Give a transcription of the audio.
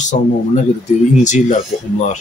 Salma olmur, nə qədər deyir, inciyirlər qohumlar.